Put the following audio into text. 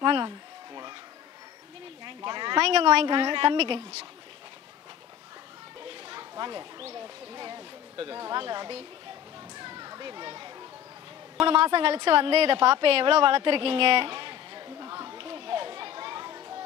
வாங்க வாங்க, வாங்கிக்கோங்க வாங்கிக்கோங்க. தம்பி கை வாங்க வாங்க. அபி 3 மாதம் கழிச்சு வந்து இதை பார்ப்பேன், எவ்வளோ வளர்த்துருக்கீங்க.